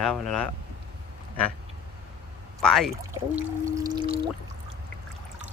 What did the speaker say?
แล้วมาแล้ว อ่ะ ไปโอ้